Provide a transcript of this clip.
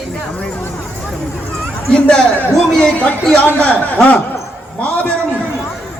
இந்த பூமியை கட்டி ஆண்ட மாபெரும்.